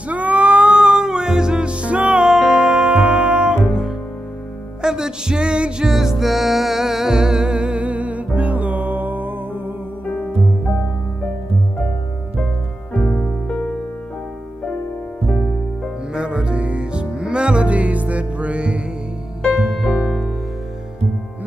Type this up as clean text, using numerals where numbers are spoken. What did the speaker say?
Always a song, and the changes that belong. Melodies, melodies that bring.